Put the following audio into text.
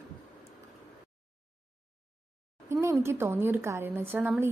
പിന്നെ എനിക്ക് തോന്നിയൊരു കാര്യം എന്ന് വെച്ചാൽ നമ്മൾ